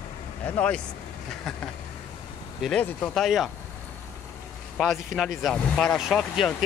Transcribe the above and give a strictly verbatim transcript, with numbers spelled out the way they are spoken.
É nóis. Beleza? Então tá aí, ó. Quase finalizado. Para-choque dianteiro.